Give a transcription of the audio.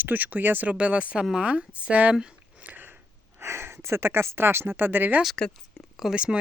Штучку я зробила сама. Це така страшна та дерев'яшка. Колись моя.